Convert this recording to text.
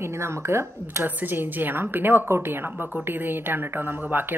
ഇനി നമുക്ക് dress change ചെയ്യണം, പിന്നെ വർക്കൗട്ട് ചെയ്യണം. വർക്കൗട്ട് ചെയ്ത് കഴിഞ്ഞിട്ടാണ് കേട്ടോ നമുക്ക് ബാക്കി.